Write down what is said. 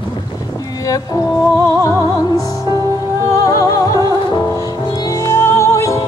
月光下。